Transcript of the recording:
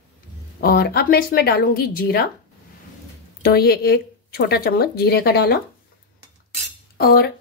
और अब मैं इसमें डालूंगी जीरा। तो ये 1 छोटा चम्मच जीरे का डाला। और